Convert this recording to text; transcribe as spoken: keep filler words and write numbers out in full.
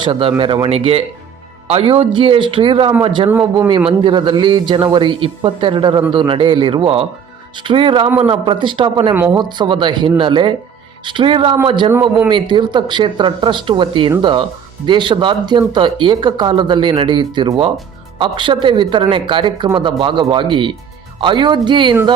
ಕಲಶದ ಮೆರವಣಿಗೆ. ಅಯೋಧ್ಯೆ ಶ್ರೀರಾಮ ಜನ್ಮಭೂಮಿ ಮಂದಿರದಲ್ಲಿ ಜನವರಿ ಇಪ್ಪತ್ತೆರಡರಂದು ನಡೆಯಲಿರುವ ಶ್ರೀರಾಮನ ಪ್ರತಿಷ್ಠಾಪನೆ ಮಹೋತ್ಸವದ ಹಿನ್ನೆಲೆ ಶ್ರೀರಾಮ ಜನ್ಮಭೂಮಿ ತೀರ್ಥಕ್ಷೇತ್ರ ಟ್ರಸ್ಟ್ ವತಿಯಿಂದ ದೇಶದಾದ್ಯಂತ ಏಕಕಾಲದಲ್ಲಿ ನಡೆಯುತ್ತಿರುವ ಅಕ್ಷತೆ ವಿತರಣೆ ಕಾರ್ಯಕ್ರಮದ ಭಾಗವಾಗಿ ಅಯೋಧ್ಯೆಯಿಂದ.